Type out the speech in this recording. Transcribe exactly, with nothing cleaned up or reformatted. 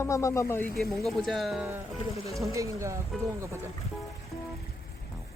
마마마마 이게 뭔가 보자. 보자 보자. 전갱인가 고등어인가 보자.